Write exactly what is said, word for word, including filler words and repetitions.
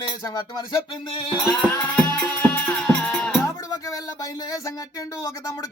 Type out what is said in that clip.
వేషం కట్టమని చెప్పింది. రాముడు ఒకవేళ బయలు వేషం కట్టిండు. ఒక తమ్ముడు.